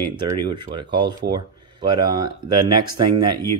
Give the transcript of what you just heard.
and 30, which is what it calls for. But the next thing that you